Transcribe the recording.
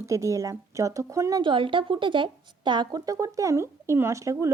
দিয়ে এলাম। যতক্ষণ না জলটা ফুটে যায় তা করতে করতে আমি এই মশলাগুলো।